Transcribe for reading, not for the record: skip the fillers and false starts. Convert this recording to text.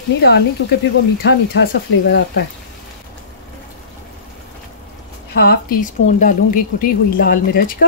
नहीं डालनी क्योंकि फिर वो मीठा मीठा सा फ्लेवर आता है। हाफ टी स्पून डालूंगी कुटी हुई लाल मिर्च का।